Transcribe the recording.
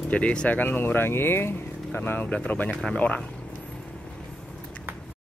Jadi saya akan mengurangi karena udah terlalu banyak rame orang.